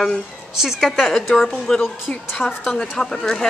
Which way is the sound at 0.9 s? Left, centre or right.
Centre.